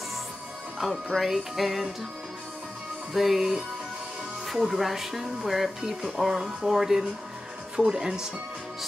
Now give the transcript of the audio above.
Outbreak and the food ration where people are hoarding food and.